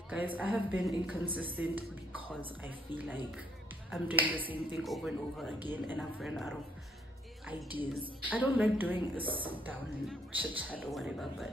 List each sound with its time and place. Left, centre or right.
0.1 s a woman's voice: centre